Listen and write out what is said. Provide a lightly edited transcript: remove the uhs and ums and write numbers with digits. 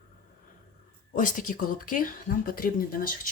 Ось такі колобки нам потрібні для наших.